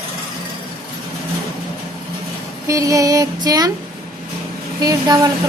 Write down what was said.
फिर ये एक चेन, फिर डबल।